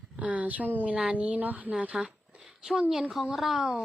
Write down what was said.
ช่วงเวลานี้เนาะนะคะ ช่วงเย็นของเรา